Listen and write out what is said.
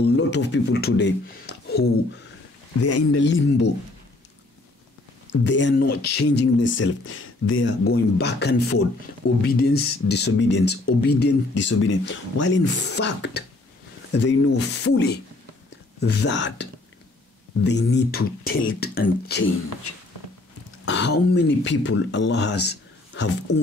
Lot of people today who they are in the limbo. They are not changing themselves. They are going back and forth. Obedience, disobedience, obedience, disobedience. While in fact, they know fully that they need to tilt and change. How many people Allah has have